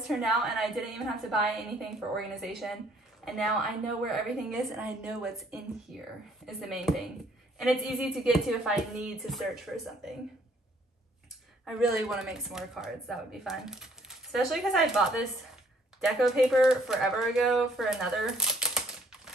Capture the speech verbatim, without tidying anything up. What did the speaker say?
Turned out, and I didn't even have to buy anything for organization. And now I know where everything is and I know what's in here is the main thing. And it's easy to get to if I need to search for something. I really want to make some more cards. That would be fun. Especially because I bought this deco paper forever ago for another